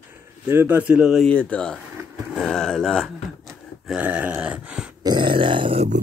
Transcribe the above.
Te mets pas sous l'oreiller, toi. Voilà. Voilà.